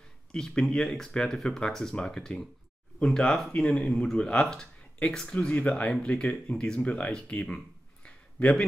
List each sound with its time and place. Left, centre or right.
0.3 s speech: centre